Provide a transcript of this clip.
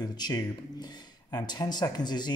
The tube. And 10 seconds is